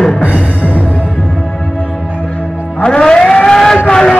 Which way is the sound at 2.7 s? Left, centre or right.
Left.